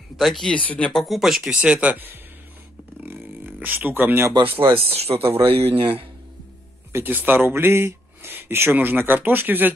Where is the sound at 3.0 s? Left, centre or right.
Right.